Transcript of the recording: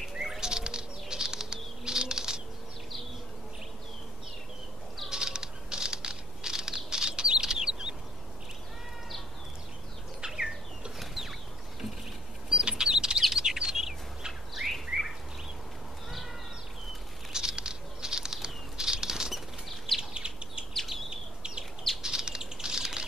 (no speech)